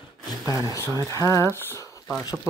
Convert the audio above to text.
So it has power supply.